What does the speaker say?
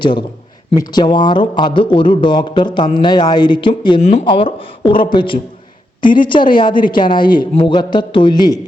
ചേർന്നു. മിക്കവാറും അത് ഒരു ഡോക്ടർ തന്നെയായിരിക്കും എന്നും അവർ ഉറപ്പിച്ചു. തിരിച്ചറിയാതിരിക്കാനായി മുഖത്തെ തൊലി.